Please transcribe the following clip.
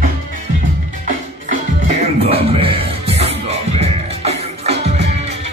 In the mix.